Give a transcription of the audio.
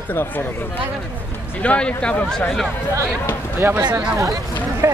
לא הייתה בבקשה, לא. היה בסדר גמור.